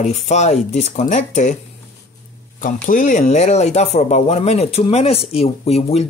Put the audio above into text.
If I disconnect it completely and let it like that for about 1 minute, 2 minutes, it will